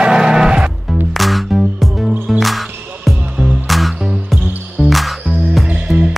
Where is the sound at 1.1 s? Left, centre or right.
Centre.